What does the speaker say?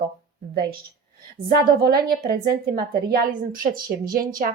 Wejść. Zadowolenie, prezenty, materializm, przedsięwzięcia.